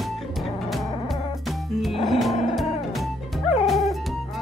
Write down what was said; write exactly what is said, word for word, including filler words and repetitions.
(no speech)